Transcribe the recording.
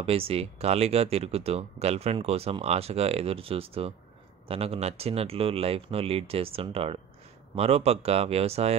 ఆపేసి ఖాళీగా తిరుగుతూ గర్ల్ఫ్రెండ్ కోసం ఆశగా ఎదురు చూస్తూ తనకు నచ్చినట్లు లైఫ్ను లీడ్ చేస్తుంటాడు. మరోపక్క వ్యవసాయ.